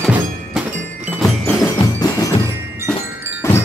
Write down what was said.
(no speech)